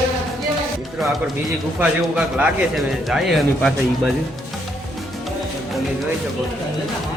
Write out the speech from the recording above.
મિત્રો, આગળ બીજી ગુફા જેવું કાંઈક લાગે છે. હવે જઈએ અમે પાછા એ બાજુ. તમે જોઈ શકો છો.